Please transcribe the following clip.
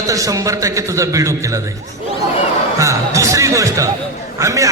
तर 100% तुझा बेडूक केला जाईल. हा, दुसरी गोष्ट, आम्ही.